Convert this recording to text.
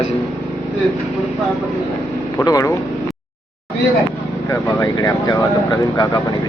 Photo काढू. तर बघा, इकडे आमच्या गावातलं प्रवीण काका पण इकडे.